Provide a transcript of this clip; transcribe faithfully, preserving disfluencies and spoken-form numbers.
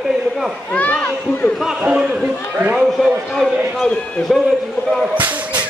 Tegen elkaar. En gaat het goed, het gaat gelukkig goed. Nou, zo schouder aan schouder. En zo weten ze elkaar.